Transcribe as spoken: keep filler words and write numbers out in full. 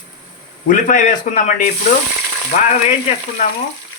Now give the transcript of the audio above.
ఉల్లిపాయ వేసుకుందామండి. ఇప్పుడు బాగా వేయించేసుకుందాము.